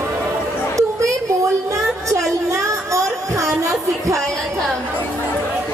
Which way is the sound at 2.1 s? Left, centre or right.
Right.